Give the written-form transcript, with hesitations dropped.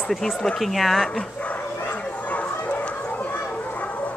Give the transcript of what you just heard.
That he's looking at.